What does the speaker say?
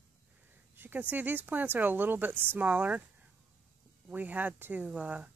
As you can see, these plants are a little bit smaller. We had to